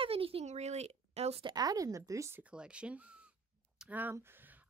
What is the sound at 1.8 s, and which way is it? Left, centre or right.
Speech, right.